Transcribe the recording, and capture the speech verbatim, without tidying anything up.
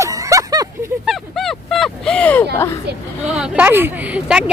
ซัก